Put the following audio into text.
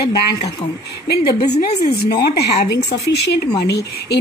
Bank account. When the business is not having sufficient money in